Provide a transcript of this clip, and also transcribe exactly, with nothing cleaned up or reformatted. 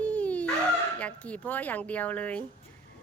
อยากขี่พ่ออย่างเดียวเลย